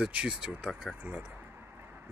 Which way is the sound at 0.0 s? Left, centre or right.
Centre.